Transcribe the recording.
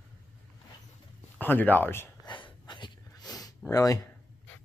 $100. Like, really?